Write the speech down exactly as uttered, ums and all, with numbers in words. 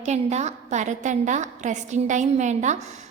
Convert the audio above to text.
കുഴക്കണ്ട, പരത്തണ്ട, resting time വേണ്ട.